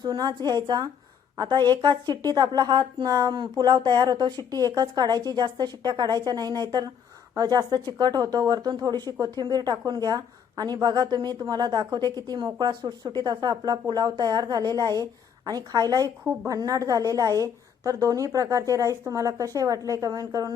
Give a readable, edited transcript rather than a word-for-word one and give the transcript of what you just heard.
जुनाच घ्यायचा. आता एकाच शिट्टीत आपला हा पुलाव तयार होतो. शिट्टी एकच काढायची, जास्त शिट्ट्या काढायच्या नाही, नाहीतर जास्त चिकट होतो. वरतून थोडीशी कोथिंबीर टाकून घ्या आणि बघा तुम्ही, तुम्हाला दाखवते किती मोकळा सुटसुटीत असा आपला पुलाव तयार झालेला आहे आणि खायलाही खूप भन्नाट झालेला आहे. तर दोन्ही प्रकारचे राईस तुम्हाला कसे वाटले कमेंट करून.